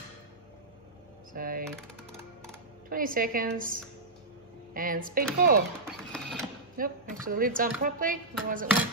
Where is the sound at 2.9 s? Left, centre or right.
Right.